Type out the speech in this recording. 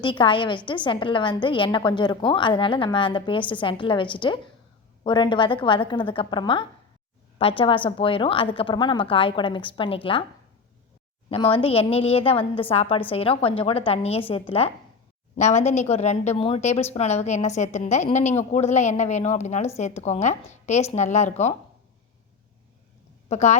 சுற்றி காய வச்சுட்டு சென்டரில் வந்து எண்ணெய் கொஞ்சம் இருக்கும். அதனால் நம்ம அந்த பேஸ்ட்டு சென்டரில் வச்சுட்டு ஒரு 2 வதக்கு வதக்குனதுக்கப்புறமா பச்சை வாசம் போயிடும். அதுக்கப்புறமா நம்ம காய் கூட மிக்ஸ் பண்ணிக்கலாம். நம்ம வந்து எண்ணெயிலேயே தான் வந்து இந்த சாப்பாடு செய்கிறோம். கொஞ்சம் கூட தண்ணியே சேர்த்துல. நான் வந்து இன்றைக்கி ஒரு 2-3 டேபிள் ஸ்பூன் அளவுக்கு எண்ணெய் சேர்த்துருந்தேன். இன்னும் நீங்கள் கூடுதலாக எண்ணெய் வேணும் அப்படின்னாலும் சேர்த்துக்கோங்க, டேஸ்ட் நல்லாயிருக்கும். இப்போ காய்